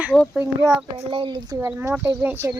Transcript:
ગોપીને જો આપણે લઈ લીધી વાલ મોટી ભેંસ.